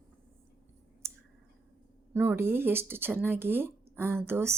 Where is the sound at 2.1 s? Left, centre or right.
Centre.